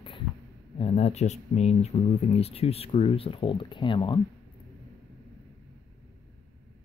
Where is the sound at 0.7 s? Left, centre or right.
Left.